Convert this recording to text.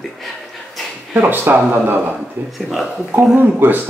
Però sta andando avanti. Sì, ma comunque sta.